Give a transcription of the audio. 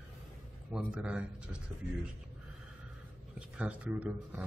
One that I just have used. Just pass through the